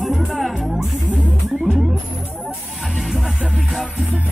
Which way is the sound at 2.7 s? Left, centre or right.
Centre.